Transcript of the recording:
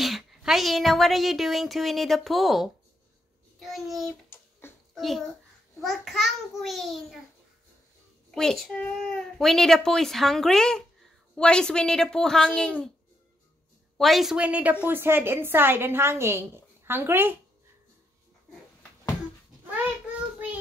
Hi, Ina. What are you doing to Winnie the Pooh? Winnie Pooh. We're hungry. Winnie the Pooh is hungry? Why is Winnie the Pooh hanging? Why is Winnie the Pooh's head inside and hanging? Hungry? My booby.